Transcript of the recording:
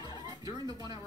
During the 1 hour